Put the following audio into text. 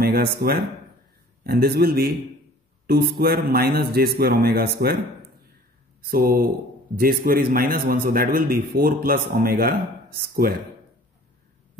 Omega square, and this will be 2 square minus j square omega square. So j square is minus 1, so that will be 4 plus omega square.